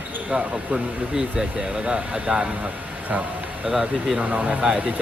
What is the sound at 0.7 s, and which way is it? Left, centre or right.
Speech, right.